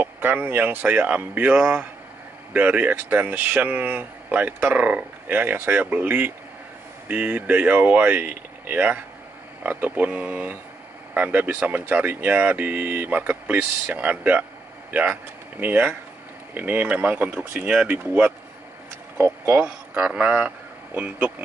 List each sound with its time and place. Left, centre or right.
0.0 s speech: right
19.1 s speech: right